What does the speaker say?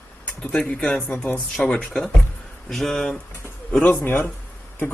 Tutaj klikając na tą strzałeczkę, że rozmiar tego